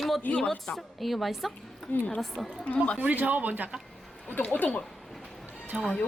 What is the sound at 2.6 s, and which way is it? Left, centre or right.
Speech, left.